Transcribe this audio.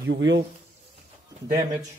You will damage.